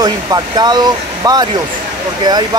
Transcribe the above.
Impactados varios, porque hay